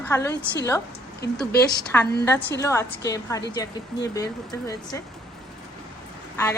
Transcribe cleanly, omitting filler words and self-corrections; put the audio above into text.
ভালোই ছিল, কিন্তু বেশ ঠান্ডা ছিল। আজকে ভারী জ্যাকেট নিয়ে বের হতে হয়েছে। আর